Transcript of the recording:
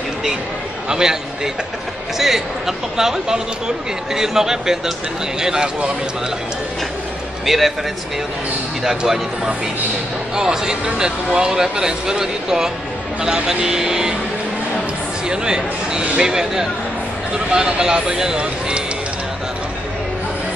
Yung date. Mamaya, yung date. Kasi antok na ako eh, baka natutulog eh. Pinirma ko yan, pentel pen lang eh. Ngayon nakakuha kami ng malalaking May reference kayo nung ginagawa niyo itong mga painting na ito? Oo, sa internet, kumuha ko reference. Pero dito, kalaban ni si ano eh, si Mayweather. Ito naman ang kalaban niya, no? Si ano yata to?